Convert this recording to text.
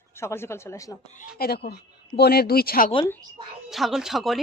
সকাল সকাল চলে আসলাম। এই দেখো বোনের দুই ছাগল, ছাগল ছাগলই।